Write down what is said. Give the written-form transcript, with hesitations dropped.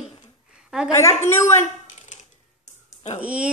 I got the new one. Oh.